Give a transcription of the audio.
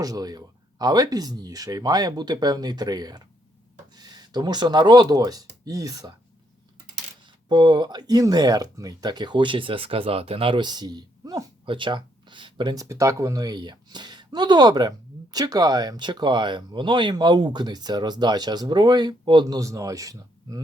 Можливо. Але пізніше, і має бути певний тригер. Тому що народ ось, Іса, інертний, так і хочеться сказати, на Росії. Ну, хоча, в принципі, так воно і є. Ну, добре, чекаємо, чекаємо. Воно їм аукнеться, роздача зброї, однозначно.